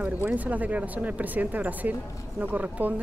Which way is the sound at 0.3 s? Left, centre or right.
Right.